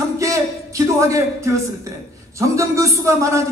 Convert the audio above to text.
함께 기도하게 되었을 때 점점 그 수가 많아지기.